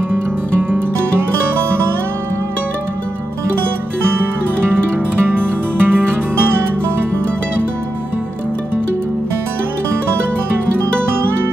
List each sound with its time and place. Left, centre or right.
0.1 s music: right
5.2 s music: right